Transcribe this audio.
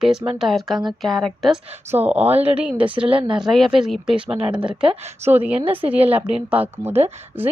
Replacement ஆயிருக்காங்க characters. So already இந்த சீரியலில் நிறையவே ரீப்ளேஸ்மெண்ட் நடந்திருக்கு. ஸோ இது என்ன சீரியல் அப்படின்னு பார்க்கும்போது ஜீ.